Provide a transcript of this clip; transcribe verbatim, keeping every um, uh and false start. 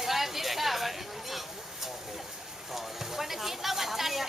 วันอาทิตย์ค่ะวันอาทิตย์นี่ วันอาทิตย์แล้ววันจันทร์